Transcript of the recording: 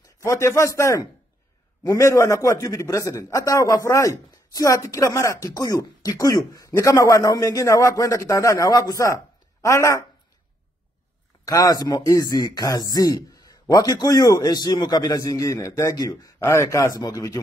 For the first time Mumeru anakuwa deputy president. Hata hao wafurahi. Sio ati kila mara Kikuyu, Kikuyu. Ni kama wanaume wengine hawakwenda kitandani, hawakuzaa. Ala, Kasmo hizi kazi. Wakikuyu heshimu kabila zingine. Thank you. Haya, Kasmo Kibichumba.